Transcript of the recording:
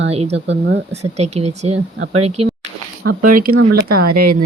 ഇതൊക്കെ ഒന്ന് സെറ്റാക്കി വെച്ച് അപ്പോഴേക്കും നമ്മളെ താര.